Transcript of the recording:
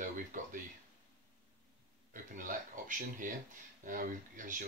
So we've got the OpenELEC option here. Now, as you'll